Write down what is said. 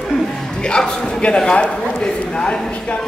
Die absolute Generalprobe, der Finaldurchgang.